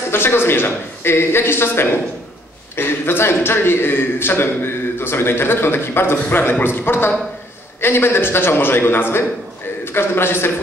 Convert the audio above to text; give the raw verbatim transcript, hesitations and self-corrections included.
Do czego zmierzam? Jakiś czas temu, wracając z uczelni, wszedłem do sobie do internetu na taki bardzo popularny polski portal. Ja nie będę przytaczał może jego nazwy. W każdym razie surfując